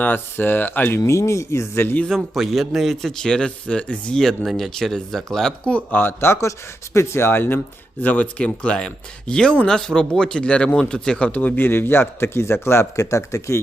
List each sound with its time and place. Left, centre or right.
0.0 s speech: left
1.0 s speech: left
2.0 s speech: centre
4.2 s speech: centre
5.6 s speech: left
11.3 s speech: left